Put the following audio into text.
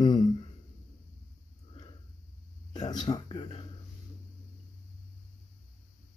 That's not good.